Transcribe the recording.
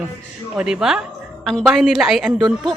O, di ba? Ang bahay nila ay andun po.